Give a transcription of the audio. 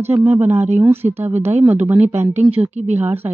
जब मैं बना रही हूँ सीता विदाई मधुबनी पेंटिंग, जो कि बिहार साइड।